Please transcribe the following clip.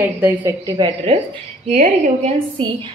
Get the effective address. Here you can see.